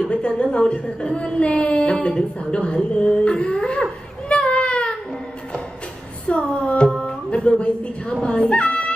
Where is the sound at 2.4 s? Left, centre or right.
Left.